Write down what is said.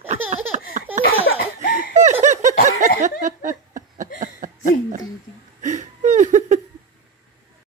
Sige, sige, sige.